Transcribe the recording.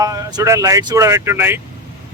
చూడండి, లైట్స్ కూడా పెట్టున్నాయి.